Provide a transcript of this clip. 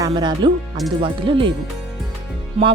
కెమెరాలు అందుబాటులో లేవు. మా.